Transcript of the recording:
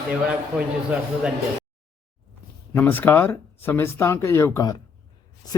देवळाक 25 वर्सां जाल्ली आसा. नमस्कार, समेस्तांक येवकार.